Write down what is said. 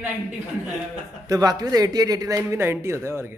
90 बनाया। तो बाकी भी तो 88 89 भी 90 होता है और क्या।